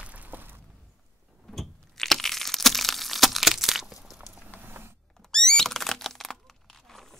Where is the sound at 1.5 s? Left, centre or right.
Centre.